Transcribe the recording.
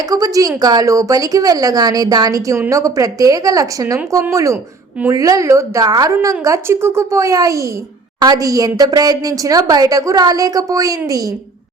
బద్ధకపు జింక లోపలికి వెళ్ళగానే దానికి ఉన్న ఒక ప్రత్యేక లక్షణం కొమ్ములు ముళ్ళల్లో దారుణంగా చిక్కుకుపోయాయి. అది ఎంత ప్రయత్నించినా బయటకు రాలేకపోయింది.